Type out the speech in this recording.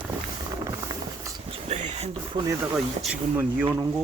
핸드폰에다가 지금은 이어놓은 거.